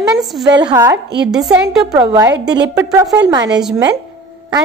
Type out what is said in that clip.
Women's Wellheart is designed to provide the lipid profile management and